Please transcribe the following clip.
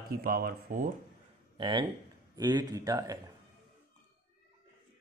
की power 4 and 8 eta L.